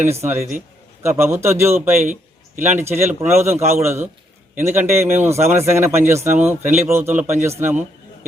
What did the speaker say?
పరిగణిస్తున్నారు. ఇది ఒక ప్రభుత్వ ఉద్యోగిపై ఇలాంటి చర్యలు పునరావృతం కాకూడదు. ఎందుకంటే మేము సామరస్యంగానే పనిచేస్తున్నాము, ఫ్రెండ్లీ ప్రభుత్వంలో పనిచేస్తున్నాము.